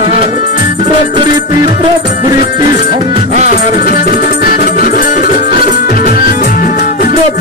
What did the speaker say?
প্রকৃতি প্রকৃতি সংসার।